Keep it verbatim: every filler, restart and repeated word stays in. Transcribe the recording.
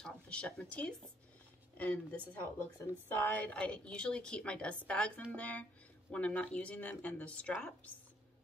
Pochette Métis. And this is how it looks inside. I usually keep my dust bags in there when I'm not using them, and the straps.